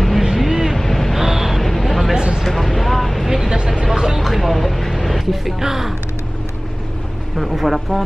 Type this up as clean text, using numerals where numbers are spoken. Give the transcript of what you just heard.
Bouger. Non mais ça se verra pas. Qui fait. On voit la pente.